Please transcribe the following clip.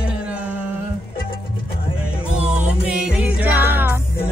ओ मेरी जान।